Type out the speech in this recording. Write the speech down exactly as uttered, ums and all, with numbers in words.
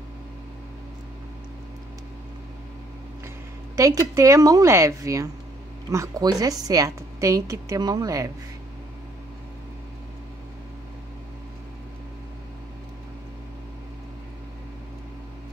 Tem que ter mão leve. Uma coisa é certa, tem que ter mão leve.